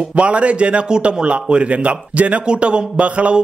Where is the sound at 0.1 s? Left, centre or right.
Right.